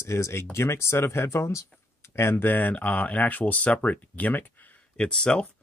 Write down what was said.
Is a gimmick set of headphones, and then an actual separate gimmick itself.